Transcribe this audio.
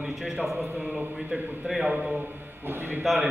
Nicești au fost înlocuite cu 3 autoutilitare.